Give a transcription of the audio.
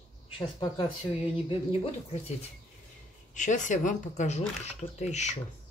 Сейчас пока все ее не буду крутить. Сейчас я вам покажу что-то еще.